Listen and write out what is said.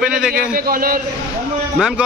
पे नहीं देखे मैम।